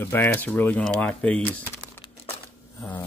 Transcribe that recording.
The bass are really going to like these.